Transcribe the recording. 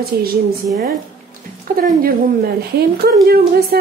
تيجي مزيان. نقدر نديرهم مالحين، نقدر نديرهم غير.